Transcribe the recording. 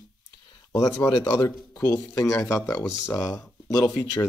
Well, that's about it. The other cool thing I thought that was a little feature